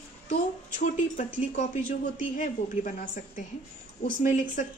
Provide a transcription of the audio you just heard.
तो छोटी पतली कॉपी जो होती है वो भी बना सकते हैं, उसमें लिख सकते।